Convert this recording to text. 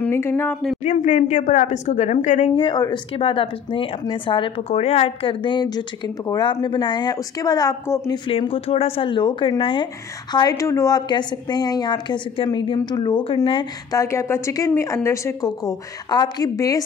नहीं करना। आपने मीडियम फ्लेम के ऊपर आप इसको गर्म करेंगे और उसके बाद आप इसमें अपने सारे पकौड़े ऐड कर दें जो चिकन पकौड़ा आपने बनाया है। उसके बाद आपको अपनी फ्लेम को थोड़ा सा लो करना है, high to low आप कह सकते हैं या आप कह सकते हैं medium to low करना है, ताकि आपका चिकन भी अंदर से कुक हो। आपकी बेस।